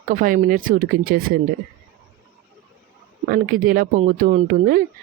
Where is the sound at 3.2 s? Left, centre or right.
Right.